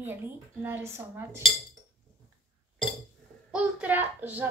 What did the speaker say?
Mieli narysować ultra.